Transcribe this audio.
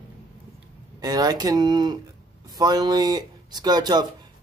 And I can finally scratch off.